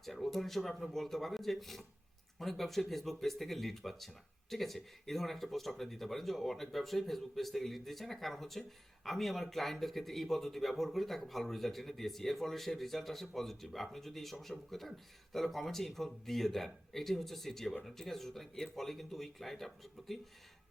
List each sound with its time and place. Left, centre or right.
0.0 s speech: centre